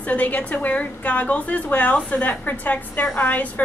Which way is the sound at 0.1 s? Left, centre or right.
Left.